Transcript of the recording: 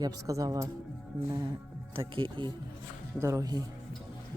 Я б сказала, не такі і дорогі.